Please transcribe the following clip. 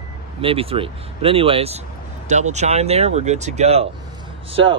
Maybe three. But anyways, double chime there, we're good to go. So.